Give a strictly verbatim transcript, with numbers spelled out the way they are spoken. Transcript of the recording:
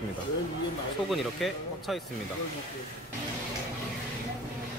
속은 이렇게 꽉 차 있습니다.